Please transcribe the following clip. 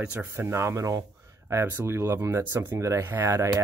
Lights are phenomenal. I absolutely love them. That's something that I had. I